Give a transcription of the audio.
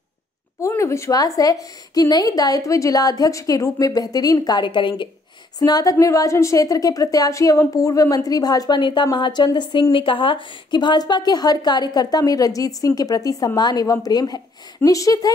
पूर्ण विश्वास है कि नई दायित्व जिला अध्यक्ष के रूप में बेहतरीन कार्य करेंगे। स्नातक निर्वाचन क्षेत्र के प्रत्याशी एवं पूर्व मंत्री भाजपा नेता महाचंद सिंह ने कहा कि भाजपा के हर कार्यकर्ता में रंजीत सिंह के प्रति सम्मान एवं प्रेम है। निश्चित है।